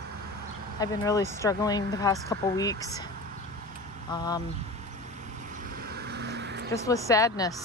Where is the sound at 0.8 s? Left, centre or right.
Centre.